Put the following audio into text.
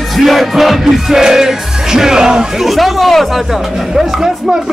Wie ein Bambi-Steak, Killer. Sag mal was, Alter. Wenn ich das mal.